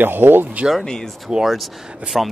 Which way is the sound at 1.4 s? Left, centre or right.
Centre.